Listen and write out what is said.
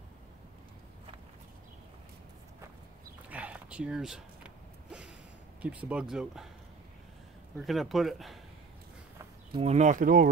Cheers. Keeps the bugs out. Where can I put it? Don't want to knock it over.